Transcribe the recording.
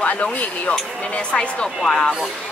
အလုံးကြီးလေးတော့နည်းနည်း size တော့ကွာတာပေါ့။